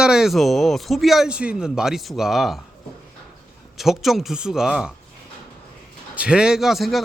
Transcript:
우리나라에서 소비할 수 있는 마리수가 적정 두수가 제가 생각.